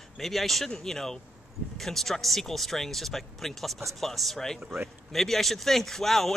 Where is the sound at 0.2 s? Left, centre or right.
Centre.